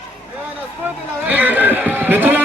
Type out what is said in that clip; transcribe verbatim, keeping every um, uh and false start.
మిత్రుల.